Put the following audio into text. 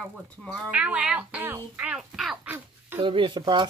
What tomorrow will be. Ow, ow, ow, ow, ow. It'll be a surprise.